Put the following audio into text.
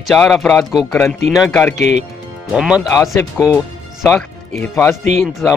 4 अफराद को करंतना करके मोहम्मद आसिफ को सख्त हिफाजती इंतजाम।